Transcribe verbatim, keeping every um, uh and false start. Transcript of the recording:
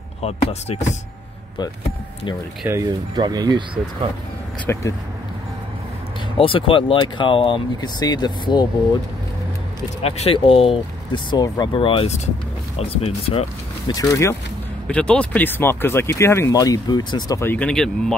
Hard plastics, but you don't really care, you're driving a ute, so it's kind of expected. Also quite like how um, you can see the floorboard. It's actually all this sort of rubberized, I'll just move this up, material here, which I thought was pretty smart because like if you're having muddy boots and stuff, like you're gonna get mud.